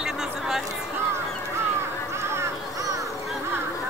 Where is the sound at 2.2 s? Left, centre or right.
Right.